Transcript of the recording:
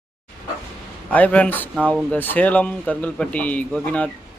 Hi friends, நான் உங்கள் சேலம் கருங்கல்பட்டி கோபிநாத்.